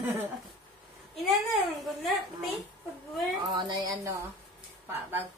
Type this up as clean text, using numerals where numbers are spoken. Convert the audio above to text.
Inana, good na. Te, pag-wear. Oh, nay ano. Pa, bag.